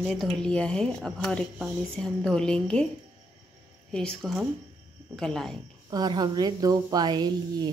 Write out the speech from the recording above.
हमने धो लिया है, अब और एक पानी से हम धो लेंगे, फिर इसको हम गलाएंगे। और हमने 2 पाए लिए।